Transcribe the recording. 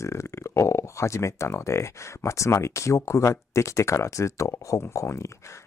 を始めたので、まあ、つまり記憶ができてからずっと香港に。